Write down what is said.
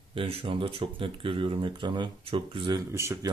Ben şu anda çok net görüyorum ekranı. Çok güzel ışık.